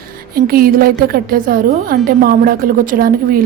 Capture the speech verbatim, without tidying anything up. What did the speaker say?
ఇంకా ఈదులు అయితే కట్టేశారు, అంటే మామిడాకులు గుచ్చడానికి వీలు.